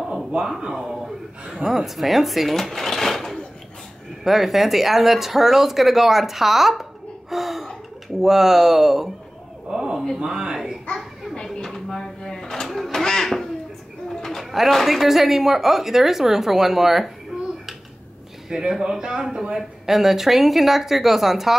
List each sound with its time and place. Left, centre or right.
0.3 s a woman's voice: right
0.7 s a woman's voice: centre
1.7 s a woman's voice: centre
9.7 s a sound: centre
10.1 s a woman's voice: centre
11.6 s drawer open or close: centre
12.6 s quack: centre
12.9 s crow: centre
14.0 s bird: centre
14.4 s music: centre
14.9 s a woman's voice: centre
18.5 s a woman's voice: centre